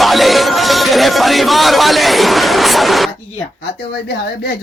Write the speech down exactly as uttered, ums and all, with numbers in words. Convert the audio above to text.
वाले, तेरे परिवार वाले। થાકી ગયા. હા, તે ભાઈ બે હવે બે.